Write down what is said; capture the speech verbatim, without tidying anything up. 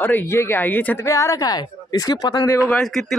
अरे ये क्या है, ये छत पे आ रखा है। इसकी पतंग देखो गाइस कितनी।